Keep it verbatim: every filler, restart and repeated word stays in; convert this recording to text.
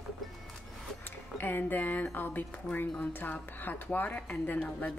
And then I'll be pouring on top hot water, and then I'll let